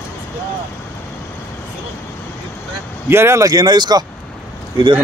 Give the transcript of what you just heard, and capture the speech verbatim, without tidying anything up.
यार यार लगे ना इसका, ये देखना।